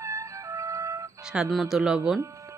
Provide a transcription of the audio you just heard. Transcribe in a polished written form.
স্বাদ মতো লবণ।